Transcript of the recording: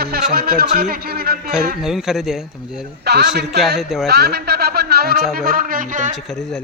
ही शंकरची नवीन खरेदी आहे, म्हणजे ते शिर्के आहेत देवळातले, त्यांचा बैल आणि त्यांची खरेदी झाली.